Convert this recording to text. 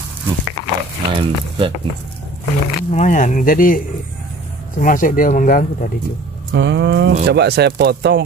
Main. Ya, lumayan. Jadi termasuk dia mengganggu tadi itu. Coba saya potong.